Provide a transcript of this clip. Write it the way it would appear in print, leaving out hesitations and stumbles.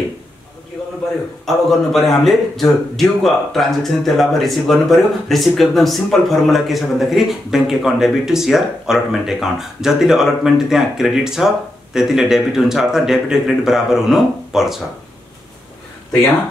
अब के गर्नु पर्यो? अब गर्नु पर्यो हामीले जो ड्युको ट्रान्जेक्सन त्यसलाई अब रिसिभ गर्नु पर्यो। रिसिभको एकदम सिम्पल फर्मुला के छ भन्दाखेरि bank account debit to share allotment account। जतिले अलटमेन्ट त्यहाँ क्रेडिट छ त्यतिले डेबिट हुन्छ, अर्थात् डेबिट र क्रेडिट बराबर हुनु पर्छ। त यहाँ।